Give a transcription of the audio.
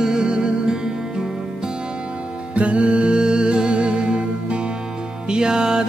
कल याद।